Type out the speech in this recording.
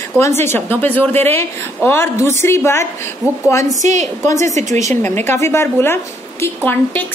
कौन से शब्दों पे जोर दे रहे हैं, और दूसरी बात वो कौन से सिचुएशन में। हमने काफी बार बोला कि कॉन्टेक्स्ट।